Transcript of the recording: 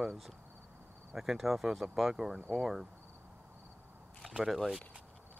Was. I couldn't tell if it was a bug or an orb, but it like